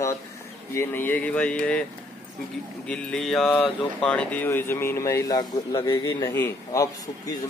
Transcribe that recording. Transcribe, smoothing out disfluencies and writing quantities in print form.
साथ। ये नहीं है कि भाई ये गिल्ली या जो पानी दी हुई जमीन में ही लगेगी, नहीं, आप सूखी।